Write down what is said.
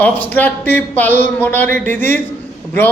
Obstructive pulmonary disease.